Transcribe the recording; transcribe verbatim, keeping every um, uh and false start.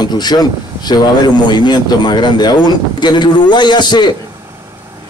Construcción se va a ver un movimiento más grande aún. Que en el Uruguay hace